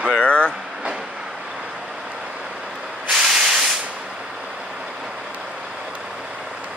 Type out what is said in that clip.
There.